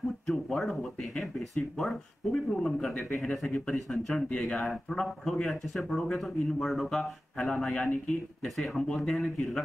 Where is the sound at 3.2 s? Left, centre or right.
Left; by 7.0 s centre.